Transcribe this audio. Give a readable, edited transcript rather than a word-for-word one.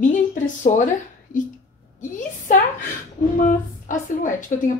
Minha impressora e a Silhouette, que eu tenho.